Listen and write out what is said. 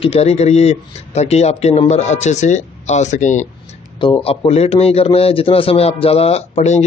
की तैयारी करिए ताकि आपके नंबर अच्छे से आ सकें। तो आपको लेट नहीं करना है, जितना समय आप ज़्यादा पढ़ेंगे।